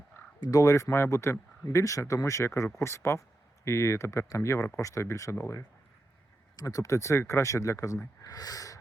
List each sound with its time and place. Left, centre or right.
0.3 s speech: left
0.6 s speech: left
8.2 s speech: left